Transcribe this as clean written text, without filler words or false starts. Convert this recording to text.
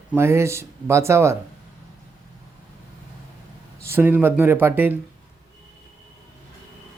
Mahesh Bachawar, Sunil Madnure Patil.